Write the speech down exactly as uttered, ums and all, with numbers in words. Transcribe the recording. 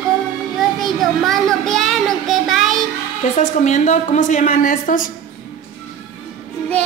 Yo estoy tomando piano, que bye. ¿Qué estás comiendo? ¿Cómo se llaman estos? De